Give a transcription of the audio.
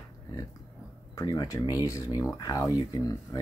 It pretty much amazes me how you can,